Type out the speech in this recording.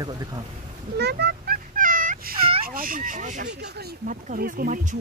देखो दिखा। मत करो उसको, मत छू।